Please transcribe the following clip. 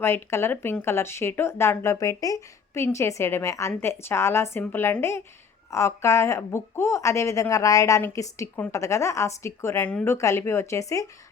White colour, pink colour sheet దాంట్లో పెట్టి pin చేసేయడమే, అంతే. చాలా సింపుల్ అండి. ఒక బుక్కు, అదేవిధంగా రాయడానికి స్టిక్ ఉంటుంది కదా, ఆ స్టిక్ రెండు కలిపి వచ్చేసి.